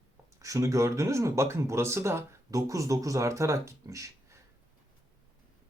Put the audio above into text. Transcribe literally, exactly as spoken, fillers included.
Şunu gördünüz mü? Bakın burası da dokuz dokuz artarak gitmiş.